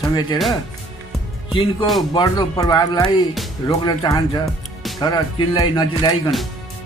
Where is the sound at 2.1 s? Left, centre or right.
Centre.